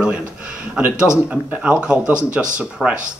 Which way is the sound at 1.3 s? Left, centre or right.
Centre.